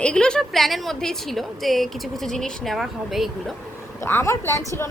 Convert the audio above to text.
এগুলো সব প্ল্যানের মধ্যেই ছিল যে কিছু কিছু জিনিস নেওয়া হবে এগুলো। তো আমার প্ল্যান ছিল।